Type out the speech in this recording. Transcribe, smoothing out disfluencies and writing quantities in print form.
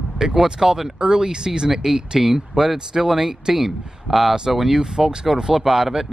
What's called an early season 18, but it's still an 18. So when you folks go to flip out of it,